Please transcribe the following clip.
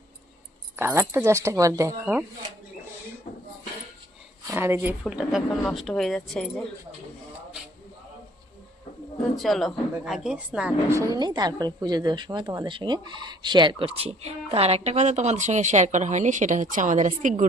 কালারটা জাস্ট একবার দেখো। আর এই যে ফুলটা তো এখন নষ্ট হয়ে যাচ্ছে, এই যে। তো চলো আগে স্নানটা সেরে নিই, তারপরে পুজো দেওয়ার সময় তোমাদের সঙ্গে শেয়ার করছি। তো আর একটা কথা তোমাদের সঙ্গে শেয়ার করা হয়নি, সেটা হচ্ছে আমাদের আজকে গুড।